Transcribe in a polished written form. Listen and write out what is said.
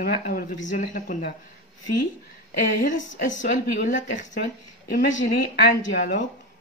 أو ال révision اللي إحنا كنا فيه. هنا السؤال بيقول لك آخر سؤال: imaginez un dialogue.